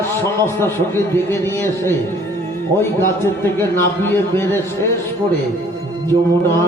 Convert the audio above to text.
সমস্ত সখী ডেকে নিয়ে এসে ওই গাছের থেকে নামিয়ে মেরে শেষ করে যমুনা।